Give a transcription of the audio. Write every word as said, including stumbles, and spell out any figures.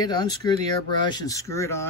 Unscrew the airbrush and screw it on.